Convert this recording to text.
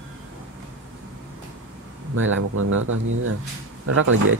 May lại một lần nữa coi như thế nào. Nó rất là dễ.